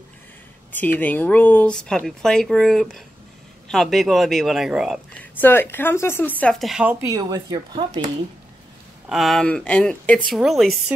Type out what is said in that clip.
Teething rules, puppy play group. How big will I be when I grow up? So it comes with some stuff to help you with your puppy. And it's really super.